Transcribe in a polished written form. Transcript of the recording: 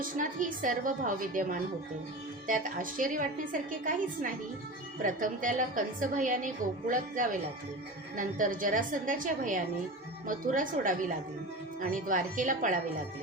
कृष्णात ही सर्व भाव विद्यमान होते. त्यात आश्चर्य वाटण्यासारखे काहीच नाही. प्रथम त्याला कंस भयाने गोकुळात जावे लागले, नंतर जरासंधाच्या भयाने मथुरा सोडावी लागली आणि द्वारकेला पळावे लागले.